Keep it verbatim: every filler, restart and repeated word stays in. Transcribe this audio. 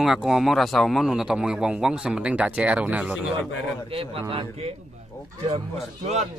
Aku ngomong rasa omong nunut omongi wong-wong, sing penting ndak C R ngene, Lur, ya. Oke, Pak Lagi. Jamus Bon.